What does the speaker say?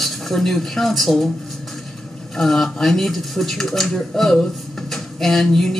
For new counsel, I need to put you under oath, and you